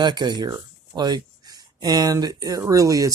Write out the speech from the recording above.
Mecha here. Like, and it really, it's